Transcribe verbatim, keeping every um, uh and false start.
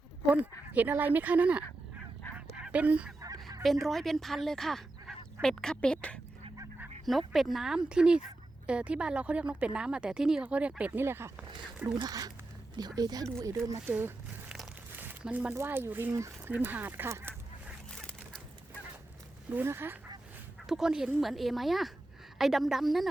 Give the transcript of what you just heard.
ทุกคนเห็นอะไรไหมคะนั่นอะ เป็น เป็นร้อยเป็นพันเลยค่ะ เป็ดค่ะเป็ด นกเป็ดน้ำที่นี่เออที่บ้านเราเขาเรียกนกเป็ดน้ำอะแต่ที่นี่เขาก็เรียกเป็ดนี่แหละค่ะ ดูนะคะ เดี๋ยวเอจะให้ดูเอเดินมาเจอ มันมันว่ายอยู่ริมริมหาดค่ะ ดูนะคะ ทุกคนเห็นเหมือนเอไหมอะไอ้ดำๆนั่น